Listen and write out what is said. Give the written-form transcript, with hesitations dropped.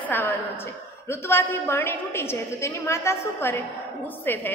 દર્શાવવાનો છે. લૂંટવાથી બરણી તૂટી જાય તો તેની માતા શું કરે? ગુસ્સે થાય.